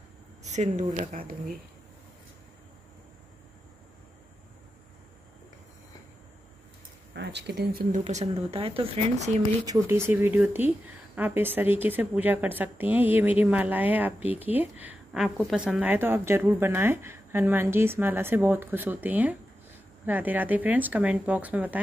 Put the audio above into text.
सिंदूर लगा दूंगी। आज के दिन सिंदूर पसंद होता है। तो फ्रेंड्स, ये मेरी छोटी सी वीडियो थी। आप इस तरीके से पूजा कर सकती हैं। ये मेरी माला है, आप देखिए, आपको पसंद आए तो आप ज़रूर बनाएं। हनुमान जी इस माला से बहुत खुश होते हैं। Radhe Radhe friends, comment box में बताएं।